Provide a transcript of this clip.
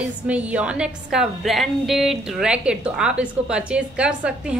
इसमें योनेक्स का branded racket, तो आप इसको परचेज कर सकते हैं।